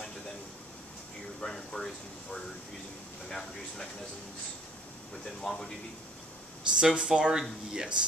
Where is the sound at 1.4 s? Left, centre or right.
Centre.